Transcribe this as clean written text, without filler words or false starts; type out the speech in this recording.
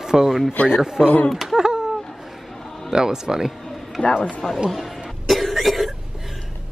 Phone for your phone. That was funny. That was funny.